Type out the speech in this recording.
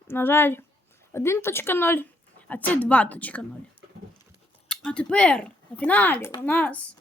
На жаль, 1.0, а це 2.0. А тепер на фіналі у нас.